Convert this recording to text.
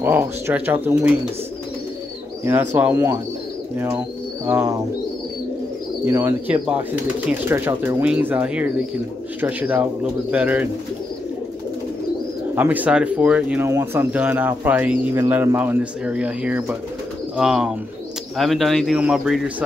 Oh, stretch out the wings. You know, that's what I want. You know, in the Kitboxes, they can't stretch out their wings. Out here, they can stretch it out a little bit better. And I'm excited for it. You know, once I'm done, I'll probably even let them out in this area here. But I haven't done anything on my breeder